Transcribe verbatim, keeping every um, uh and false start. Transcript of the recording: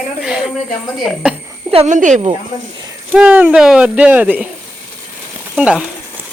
ചമ്മന്തി ആയി പോവും. എന്താ ഒന്നേ മതി. ഉണ്ടോ?